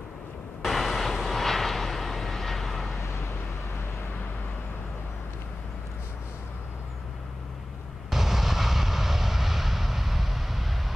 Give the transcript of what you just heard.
(no speech)